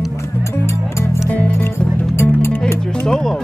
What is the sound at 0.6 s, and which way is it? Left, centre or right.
Music, left.